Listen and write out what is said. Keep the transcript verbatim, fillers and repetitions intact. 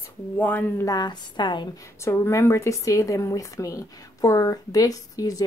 One last time. So remember to say them with me. For this, you